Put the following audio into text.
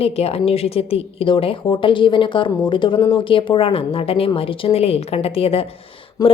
അന്വേഷിച്ചെത്തി. ഇതോടെ ഹോട്ടൽ ജീവനക്കാർ മുറി തുറന്നു നോക്കിയപ്പോഴാണ് നടനെ മരിച്ച നിലയിൽ കണ്ടെത്തിയത്.